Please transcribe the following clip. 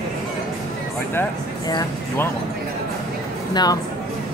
Like that? Yeah. You want one? No.